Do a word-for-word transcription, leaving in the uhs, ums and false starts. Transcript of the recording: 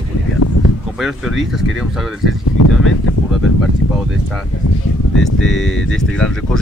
Boliviano. Compañeros periodistas, queríamos agradecer infinitamente por haber participado de, esta, de, este, de este gran recorrido.